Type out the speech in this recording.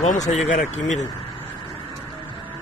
Vamos a llegar aquí, miren.